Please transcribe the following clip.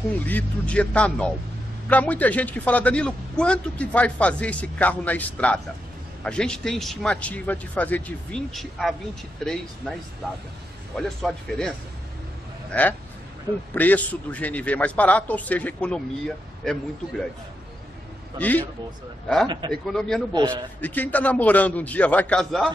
Com um litro de etanol. Para muita gente que fala: Danilo, quanto que vai fazer esse carro na estrada? A gente tem estimativa de fazer de 20 a 23 na estrada. Olha só a diferença, né? Com o preço do GNV mais barato, ou seja, a economia é muito grande. Economia no bolso, né? Economia no bolso. E quem está namorando um dia vai casar,